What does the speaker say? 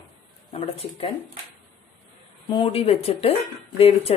നമ്മുടെ ചിക്കൻ മൂടി വെച്ചിട്ട് വേവിച്ചെടുക്കാം.